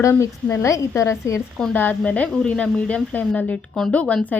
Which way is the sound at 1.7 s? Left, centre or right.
Left.